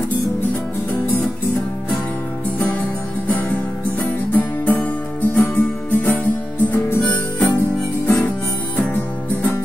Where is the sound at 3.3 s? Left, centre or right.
Left.